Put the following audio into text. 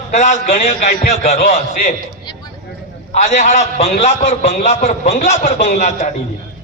કદાચ ગણ્ય ગાંઠ્ય ઘરો હશે. આજે હાડા બંગલા પર બંગલા પર બંગલા પર બંગલા ચાડી રહ્યા.